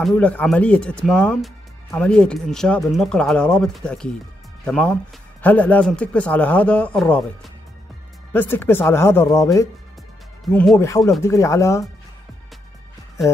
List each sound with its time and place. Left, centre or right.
0.0 s speech: centre